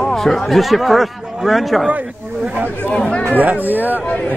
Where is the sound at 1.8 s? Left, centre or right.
Right.